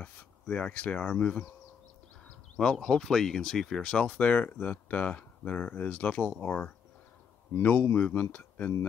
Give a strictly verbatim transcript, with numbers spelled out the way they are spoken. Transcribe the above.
If they actually are moving. Well, hopefully you can see for yourself there that uh, there is little or no movement in.